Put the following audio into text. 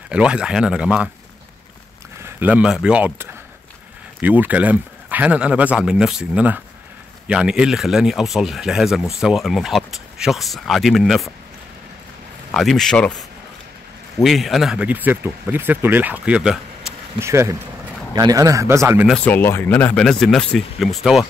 الواحد أحيانا يا جماعة لما بيقعد يقول كلام، أحيانا أنا بزعل من نفسي ان أنا يعني إيه اللي خلاني أوصل لهذا المستوى المنحط، شخص عديم النفع عديم الشرف، وأنا بجيب سيرته، بجيب سيرته ليه الحقير ده؟ مش فاهم. يعني أنا بزعل من نفسي والله ان أنا بنزل نفسي لمستوى.